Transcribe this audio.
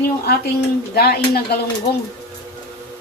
Yung ating daing na galunggong.